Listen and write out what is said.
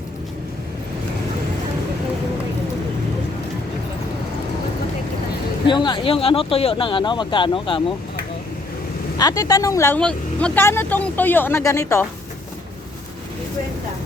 Yung ano, tuyo ng ano, magkano kamo? Ate, tanong lang, magkano tong tuyo na ganito? 50.